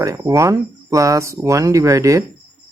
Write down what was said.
One plus one divided.